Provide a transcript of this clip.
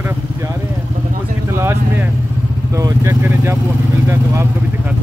तरफ जा रहे हैं, उसकी तलाश में है। तो चेक करें, जब वो हमें मिलता है तो आपको भी दिखाते।